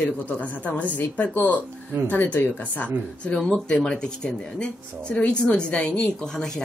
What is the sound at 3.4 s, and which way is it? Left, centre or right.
Speech, centre.